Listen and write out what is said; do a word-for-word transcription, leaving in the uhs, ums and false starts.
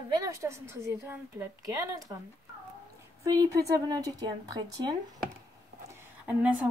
Wenn euch das interessiert, dann bleibt gerne dran. Für die Pizza benötigt ihr ein Brettchen, ein Messer.